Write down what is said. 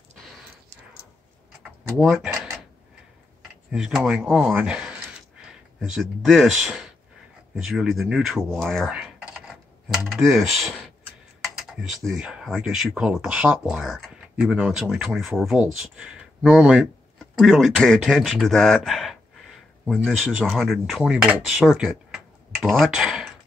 What is going on is that this is really the neutral wire, and this is the, I guess you call it the hot wire, even though it's only 24 volts. Normally, we only pay attention to that when this is a 120 volt circuit, but